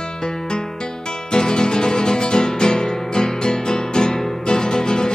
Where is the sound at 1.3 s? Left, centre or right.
Centre.